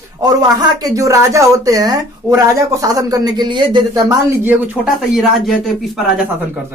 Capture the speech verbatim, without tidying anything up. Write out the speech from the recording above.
और वहां के जो राजा होते हैं वो राजा को शासन करने के लिए दे देता है। मान लीजिए कोई छोटा सा ये राज्य है तो इस पर राजा शासन कर सकता।